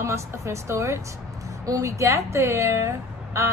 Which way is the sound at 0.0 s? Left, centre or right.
Right.